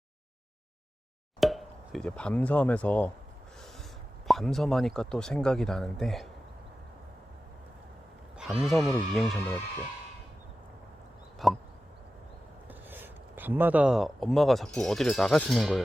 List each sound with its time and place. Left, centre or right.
1.4 s speech: centre
4.3 s speech: centre
8.4 s speech: centre
11.4 s speech: centre
12.6 s speech: centre